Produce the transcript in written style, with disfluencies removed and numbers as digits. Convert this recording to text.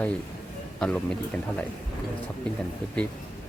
อย อารมณ์ไม่ดีกันเท่าไหร่ก็ช้อปปิ้งกันรีบๆ